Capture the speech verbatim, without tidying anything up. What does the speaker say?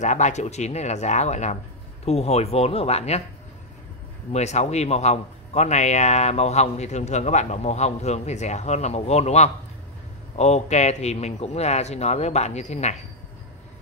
Giá ba triệu chín này là giá gọi là thu hồi vốn của bạn nhé. mười sáu gi ga bai màu hồng. Con này màu hồng thì thường thường các bạn bảo màu hồng thường phải rẻ hơn là màu gold đúng không? Ok, thì mình cũng xin nói với các bạn như thế này.